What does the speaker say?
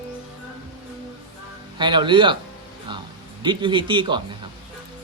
ให้เราเลือกDisk Utility ก่อนนะครับ